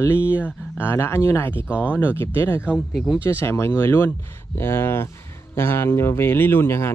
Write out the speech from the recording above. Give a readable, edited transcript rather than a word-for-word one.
Ly đã như này thì có nở kịp Tết hay không thì cũng chia sẻ mọi người luôn. Chẳng hạn về ly lùn chẳng hạn.